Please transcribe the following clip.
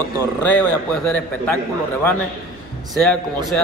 Torreo, ya puede ser espectáculo, rebane, sea como sea.